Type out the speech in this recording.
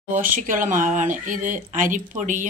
ദോശയ്ക്കുള്ള മാവാണ് ഇത്. അരിപ്പൊടിയും.